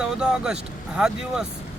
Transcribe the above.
14 August हा दिवस.